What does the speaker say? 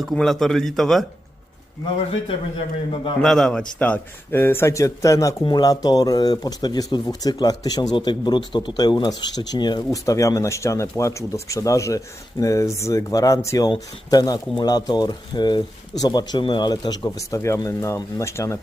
Akumulatory litowe? Nowe życie będziemy im nadawać. Nadawać, tak. Słuchajcie, ten akumulator po 42 cyklach, 1000 zł brutto, tutaj u nas w Szczecinie ustawiamy na ścianę płaczu do sprzedaży z gwarancją. Ten akumulator zobaczymy, ale też go wystawiamy na ścianę.